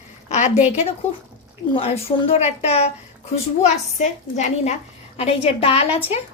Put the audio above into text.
আর দেখে তো খুব সুন্দর একটা খুশবু আসছে, জানি না। আর এই যে ডাল আছে।